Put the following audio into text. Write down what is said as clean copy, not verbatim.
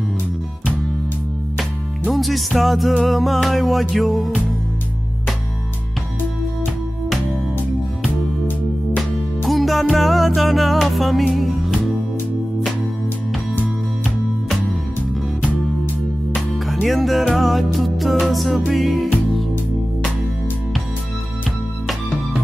Non sei stato mai guaglione, condannata una famiglia che niente era e tutto si piglia.